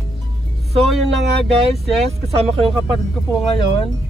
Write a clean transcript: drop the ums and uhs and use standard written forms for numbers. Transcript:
So yun na nga guys, yes, kasama ko yung kapatid ko po ngayon.